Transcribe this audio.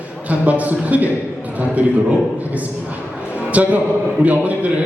한 박수 크게 부탁드리도록 하겠습니다. 자, 그럼 우리 어머님들을.